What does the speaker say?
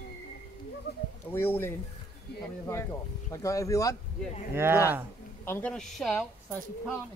Are we all in? How many have I got? I got everyone? Yeah. Right. I'm going to shout, so if you can't